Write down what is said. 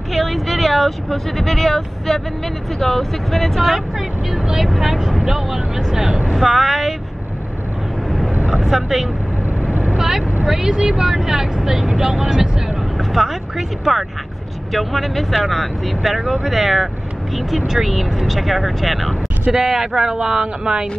Kaylee's video. She posted a video 7 minutes ago, 6 minutes ago. 5 crazy life hacks you don't want to miss out. 5 something. 5 crazy barn hacks that you don't want to miss out on. 5 crazy barn hacks that you don't want to miss out on. So you better go over there, Painted Dreams, and check out her channel. Today I brought along my